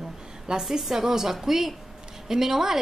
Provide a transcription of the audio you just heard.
La stessa cosa qui, e meno male.